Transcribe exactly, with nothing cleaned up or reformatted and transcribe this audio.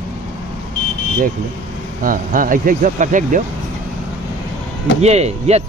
देख लो। हाँ हाँ, ऐसे ऐसे पटक दो। ये ये।